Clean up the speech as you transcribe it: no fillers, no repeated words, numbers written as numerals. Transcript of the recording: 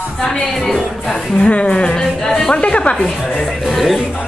Ponte acá, papi.